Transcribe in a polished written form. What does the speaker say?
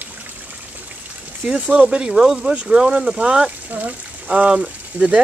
See this little bitty rose bush growing in the pot? Uh-huh. The